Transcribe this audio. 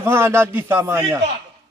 Under dis a man yah.